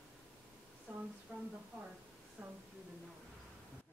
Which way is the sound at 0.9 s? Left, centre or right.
Right.